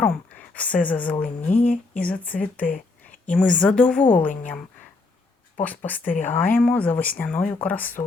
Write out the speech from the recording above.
Все зазеленіє і зацвіте, і ми з задоволенням поспостерігаємо за весняною красою.